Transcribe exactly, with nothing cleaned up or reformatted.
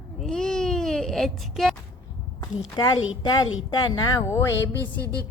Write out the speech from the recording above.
ઈ H K. લીટા લીટા લીટા ના વો ABCD.